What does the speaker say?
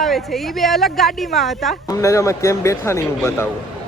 આવે છે. એ બે અલગ ગાડીમાં હતા. તમને જો અમે કેમ બેઠા નહીં હું બતાવું.